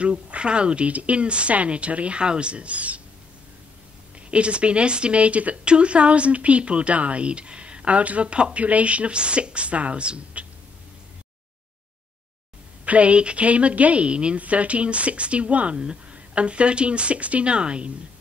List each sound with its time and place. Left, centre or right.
0.0 s speech: right
4.3 s speech: right
12.8 s a woman's voice: right